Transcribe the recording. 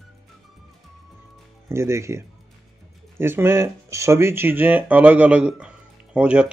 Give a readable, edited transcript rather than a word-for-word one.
ये देखिए, इसमें सभी चीज़ें अलग अलग हो जाती।